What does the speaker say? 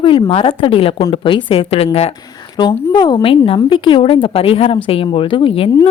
மரத்தடியில கொண்டு போய் சேர்த்துடுங்க. ரொம்பவுமே நம்பிக்கையோட இந்த பரிகாரம் செய்யும் பொழுது என்ன